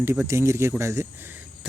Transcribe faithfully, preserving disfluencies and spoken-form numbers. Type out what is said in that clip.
கண்டிப்பாக தேங்கி இருக்கவே கூடாது.